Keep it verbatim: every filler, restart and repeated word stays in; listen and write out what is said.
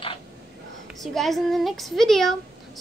See you guys in the next video.